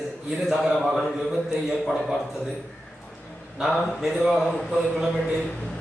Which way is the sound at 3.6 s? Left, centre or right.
Centre.